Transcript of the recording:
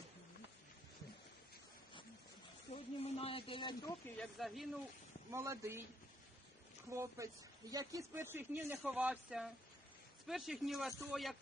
Сьогодні минає 9 років, як загинув молодий хлопець, який з перших днів не ховався, з перших днів АТО, як